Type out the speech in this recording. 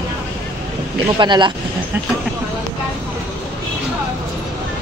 Hindi mo pa nalaman.